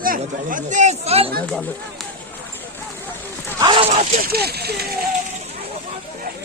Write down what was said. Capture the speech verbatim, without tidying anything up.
पच्चीस।